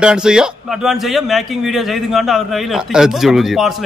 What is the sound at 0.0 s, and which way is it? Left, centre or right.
A man's voice, centre.